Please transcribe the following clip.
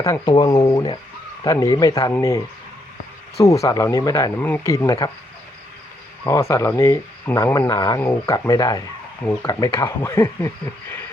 ทั่งตัวงูเนี่ย ถ้าหนีไม่ทันนี่ สู้สัตว์เหล่านี้ไม่ได้นะมันกินนะครับ เพราะว่าสัตว์เหล่านี้หนังมันหนางูกัดไม่ได้ งูกัดไม่เข้า